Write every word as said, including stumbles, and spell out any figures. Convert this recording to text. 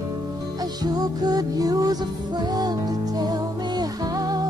I sure could use a friend to tell me how.